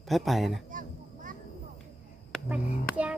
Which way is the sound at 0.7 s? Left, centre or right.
Right.